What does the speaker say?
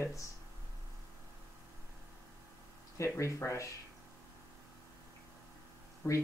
Hit refresh.